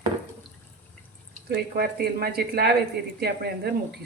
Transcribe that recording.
તો એકવાર તેલમાં જેટલા આવે તે રીતે આપણે અંદર મૂકીશું.